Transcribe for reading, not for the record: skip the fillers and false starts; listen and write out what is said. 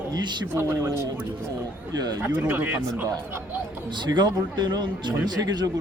25 유로를 받는다. 제가 볼 때는 전 세계적으로.